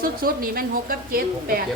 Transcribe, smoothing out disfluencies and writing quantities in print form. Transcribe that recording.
สุดๆนี่มัน6กับ7 8